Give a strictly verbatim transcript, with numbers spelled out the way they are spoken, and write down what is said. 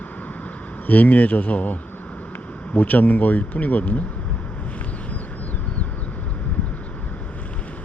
예민해져서 못 잡는 거일 뿐이거든요.